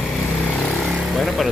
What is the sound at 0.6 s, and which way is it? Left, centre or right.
Vehicle, centre.